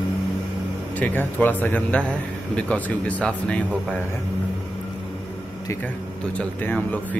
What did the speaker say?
ठीक है, थोड़ा सा गंदा है because क्योंकि साफ़ नहीं हो पाया है। ठीक है, तो चलते हैं हम लोग फिर।